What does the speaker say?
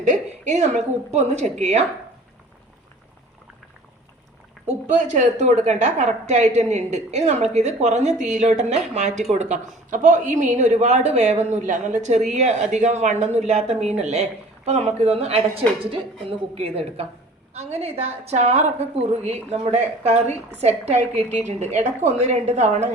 ഇനി നമുക്ക് ഉപ്പൊന്ന് ചെക്ക് ചെയ്യാം. ഉപ്പ് ചേർത്ത് കൊടുക്കണ്ട, കറക്റ്റായിട്ട് തന്നെ ഉണ്ട്. ഇനി നമുക്കിത് കുറഞ്ഞ തീയിലോട്ട് തന്നെ മാറ്റി കൊടുക്കാം. അപ്പോൾ ഈ മീൻ ഒരുപാട് വേവൊന്നുമില്ല, നല്ല ചെറിയ അധികം വണ്ണൊന്നുമില്ലാത്ത മീനല്ലേ. അപ്പോൾ നമുക്കിതൊന്ന് അടച്ച് വെച്ചിട്ട് ഒന്ന് കുക്ക് ചെയ്തെടുക്കാം. അങ്ങനെ ഇതാ ചാറൊക്കെ കുറുകി നമ്മുടെ കറി സെറ്റായി കിട്ടിയിട്ടുണ്ട്. ഇടയ്ക്ക് 1-2 തവണ.